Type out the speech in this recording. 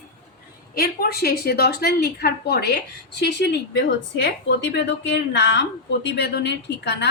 এরপর শেষে 10 লাইন লেখার পরে শেষে লিখবে হচ্ছে প্রতিবেদকের নাম, প্রতিবেদনের ঠিকানা।